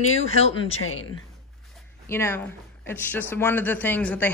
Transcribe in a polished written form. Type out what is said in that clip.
New Hilton chain. You know, it's just one of the things that they